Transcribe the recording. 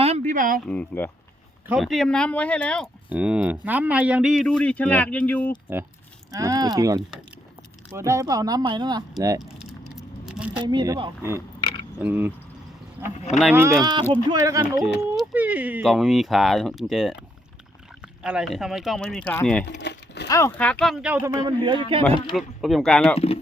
ำพี่บ่าว เดี๋ยว เขาเตรียมน้ำไว้ให้แล้ว อืม น้ำใหม่อย่างดีดูดิฉลากยังอยู่ เออ มาไปกินก่อน เปิดได้เปล่าน้ำใหม่นั่นน่ะ ได้ มันใช้มีดหรือเปล่า นี่มัน ข้างในมีแบบ ผมช่วยแล้วกัน โอเค โอ้ย กล้องไม่มีขามันจะ อะไรทำไมกล้องไม่มีขา นี่ไง เอ้าขากล้องเจ้าทำไมมันเหลืออยู่แค่ มา นั้น รถยมการแล้ว